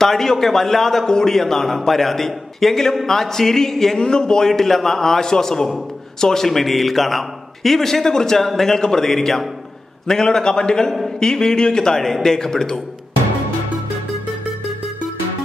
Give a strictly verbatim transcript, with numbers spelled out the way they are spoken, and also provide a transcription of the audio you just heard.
തടിയൊക്കെ വല്ലാതെ കൂടിയെന്നാണ് പരാതി. എങ്കിലും ആ ചിരി എങ്ങും പോയിട്ടില്ലെന്ന ആശ്വാസവും സോഷ്യൽ മീഡിയയിൽ കാണാം. ഈ വിഷയത്തെക്കുറിച്ച് നിങ്ങൾക്ക് പ്രതികരിക്കാം. നിങ്ങളുടെ കമന്റുകൾ ഈ വീഡിയോയ്ക്ക് താഴെ രേഖപ്പെടുത്തൂ.